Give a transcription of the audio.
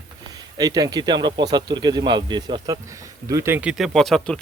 এই ট্যাঙ্কিতে আমরা 75 কেজি মাছ দিয়েছি, অর্থাৎ দুই ট্যাঙ্কিতে 75।